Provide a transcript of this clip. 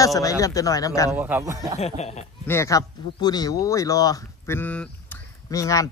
สมัยเรียนแต่น้อยนำกัน รอบ่ครับ เนี่ยครับ ผู้นี้ โอ้ย หล่อ เป็นมีงาน